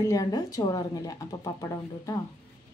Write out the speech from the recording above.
ഇല്ലാണ്ട് ചോറിറങ്ങില്ല. അപ്പോൾ പപ്പടം ഉണ്ട് കേട്ടോ.